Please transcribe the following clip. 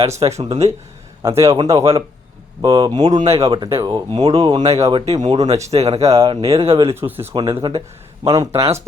Satisfaction ఉంటుంది. అంతేకాకుండా ఒకవేళ మూడు ఉన్నాయి కాబట్టి, అంటే మూడు ఉన్నాయి కాబట్టి మూడు నచ్చితే కనుక నేరుగా వెళ్ళి చూసి తీసుకోండి. ఎందుకంటే మనం ట్రాన్స్పోర్ట్.